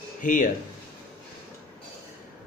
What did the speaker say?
Here.